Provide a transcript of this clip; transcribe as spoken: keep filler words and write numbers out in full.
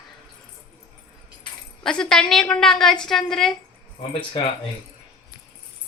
Bus தண்ணியை கொண்டு அங்கே வச்சுட்டு வந்துரு. Babeczka.